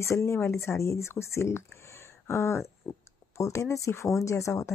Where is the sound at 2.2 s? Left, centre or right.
Left.